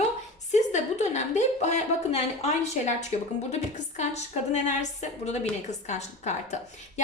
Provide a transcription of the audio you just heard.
Siz de bu dönemde hep bakın yani aynı şeyler çıkıyor. Bakın burada bir kıskanç kadın enerjisi, burada da yine kıskançlık kartı.